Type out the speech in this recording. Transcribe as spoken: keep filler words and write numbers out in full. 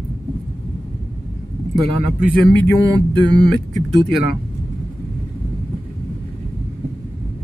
Voilà, on a plusieurs millions de mètres cubes d'eau là.